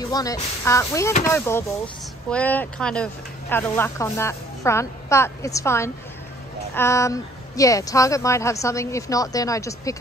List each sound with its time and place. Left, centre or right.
0.0 s speech: centre